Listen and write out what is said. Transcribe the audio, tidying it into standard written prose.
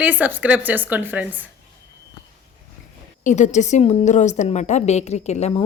Please subscribe చేసుకోండి friends. ఇది వచ్చేసి ముందు రోజు అనమాట. బేకరీకి వెళ్ళాము.